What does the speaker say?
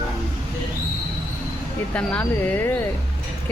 இத்தனை நாள்.